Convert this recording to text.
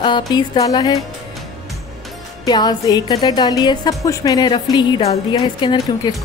Piece डाला है, प्याज एक अदद डाली है। सब कुछ मैंने रफली ही डाल दिया है इसके अंदर, क्योंकि इसको।